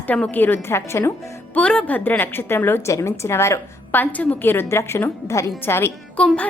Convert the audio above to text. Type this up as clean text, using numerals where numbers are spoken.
అష్టముఖి రుద్రాక్షను పూర్వభద్ర నక్షత్రంలో జన్మించిన వారు పంచముఖి రుద్రాక్షను ధరించాలి. కుంభ